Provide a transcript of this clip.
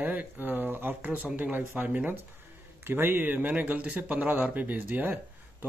After something like 5 minutes कि भाई मैंने गलती से 15,000 रुपये भेज दिया है। तो।